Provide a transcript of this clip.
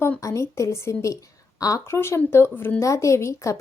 అని తెలిసింది. ఆక్రోశంతో వృందాదేవి.